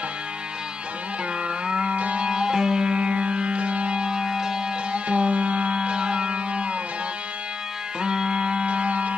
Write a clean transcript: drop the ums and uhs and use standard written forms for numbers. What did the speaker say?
(no speech)